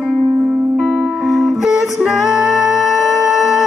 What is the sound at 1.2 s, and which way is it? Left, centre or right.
Music, centre.